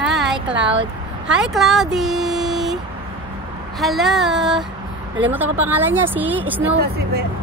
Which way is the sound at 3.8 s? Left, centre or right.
Centre.